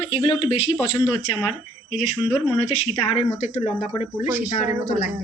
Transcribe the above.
এগুলো একটু বেশি পছন্দ হচ্ছে আমার। এই যে সুন্দর মনে হচ্ছে সীতাহারের মতো, একটু লম্বা করে পরলে সীতাহারের মতো লাগবে।